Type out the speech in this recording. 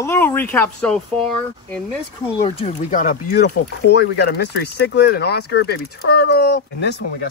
A little recap so far. In this cooler, dude, we got a beautiful koi. We got a mystery cichlid, an Oscar, baby turtle. In this one, we got